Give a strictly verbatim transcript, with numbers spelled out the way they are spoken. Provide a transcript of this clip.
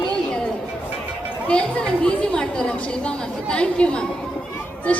ಎರಡು ಕೆಲಸ ನಂಗೆ ಈಸಿ ಮಾಡ್ತಾರೆ ನಮ್ಮ Shilpa ma'am. Thank you ma'am. So.